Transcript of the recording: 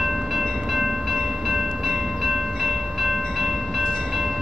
(no speech)